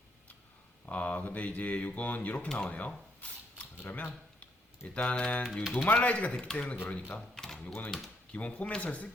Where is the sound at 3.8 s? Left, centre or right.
Left.